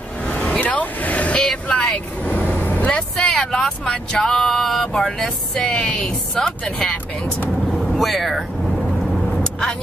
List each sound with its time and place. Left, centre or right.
0.2 s vehicle: centre
2.2 s vehicle: left
3.3 s speech: centre
7.7 s vehicle: centre